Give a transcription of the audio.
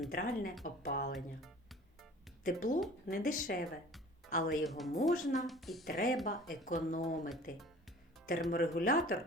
Центральне опалення. Тепло не дешеве, але його можна і треба економити. Терморегулятор.